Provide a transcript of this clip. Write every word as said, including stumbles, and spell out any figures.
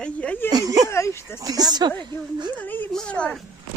Ой-ой-ой, что с тобою, милый мой.